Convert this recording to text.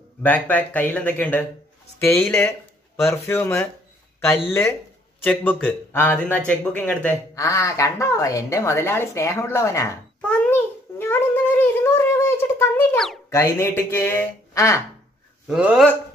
Back pack കയ്യിൽ എന്തൊക്കെയുണ്ട്? Scale, perfume, കല്ല്, ചെക്ക് ബുക്ക്. ആ, അതിന്നാ ചെക്ക് ബുക്ക് ഇങ്ങടുത്തെ. ആ കണ്ടോ, എന്റെ മുതലാളി സ്നേഹമുള്ളവനാ. പന്നി, ഞാൻ ഇന്നലെ ഒരു 200 രൂപ വെച്ചിട്ട് തന്നില്ല. കൈ നീട്ടിക്കേ. ആ. ഓ.